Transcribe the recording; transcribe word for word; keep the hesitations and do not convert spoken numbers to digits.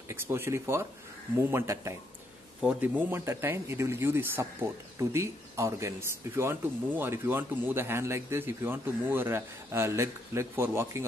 Especially for movement at time. For the movement at time, it will give the support to the organs. If you want to move, or if you want to move the hand like this, if you want to move a, a leg, leg for walking.